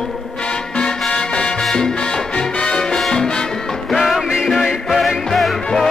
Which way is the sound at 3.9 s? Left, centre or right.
Centre.